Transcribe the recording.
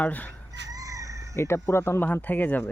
এটা পুরাতন বাহন থেকে যাবে।